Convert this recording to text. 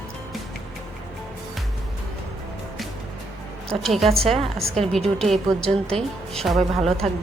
তো ঠিক আছে, আজকের ভিডিওটি এই পর্যন্তই। সবাই ভালো থাকবেন।